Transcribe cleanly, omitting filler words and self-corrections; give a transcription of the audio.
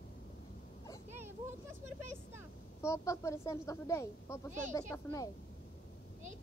Okej, jag får hoppas på det bästa. Får hoppas på det sämsta för dig. Hoppas på det bästa för mig. Nej.